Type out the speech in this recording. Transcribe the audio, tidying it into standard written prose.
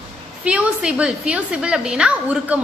Fusible, fusible அப்படின்னா உருக்க.